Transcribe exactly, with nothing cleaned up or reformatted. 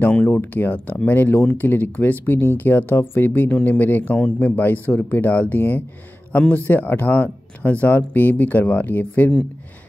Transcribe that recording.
Download किया था। मैंने लोन के लिए रिक्वेस्ट भी नहीं किया था, फिर भी इन्होंने मेरे अकाउंट में बाईस सौ रुपये डाल दिए हैं। अब मुझसे अठारह हज़ार पे भी करवा लिए। फिर।